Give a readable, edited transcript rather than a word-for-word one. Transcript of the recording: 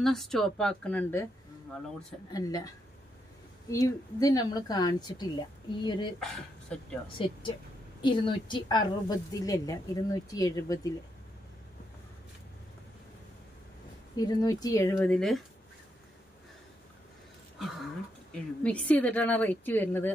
ഒന്ന് സ്റ്റോപ്പ് ആക്കണുണ്ട്. അല്ല, ഈ ഇത് നമ്മൾ കാണിച്ചിട്ടില്ല. ഈ ഒരു സെറ്റ് 260-ലല്ല, 270-ല്. 270-ല് മിക്സ് ചെയ്തിട്ടാണ് റേറ്റ് വരുന്നത്.